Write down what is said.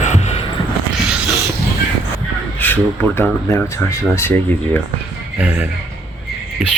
Şu buradan Neo Çarşı'na şeye gidiyor.